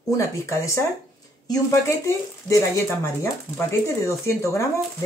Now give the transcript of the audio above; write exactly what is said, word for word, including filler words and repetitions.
Una pizca de sal y un paquete de galletas María, un paquete de doscientos gramos de